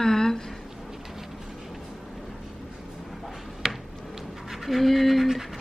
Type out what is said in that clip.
And